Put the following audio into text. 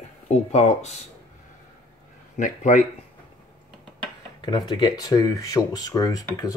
Allparts neck plate. Gonna have to get two shorter screws because